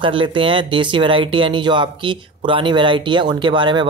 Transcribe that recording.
कर लेते हैं देसी वैरायटी यानी जो आपकी पुरानी वैरायटी है उनके बारे में।